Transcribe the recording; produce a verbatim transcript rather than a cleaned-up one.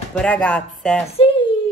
Ragazze. Sì.